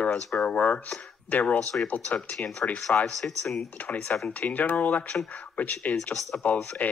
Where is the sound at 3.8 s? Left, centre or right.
Left.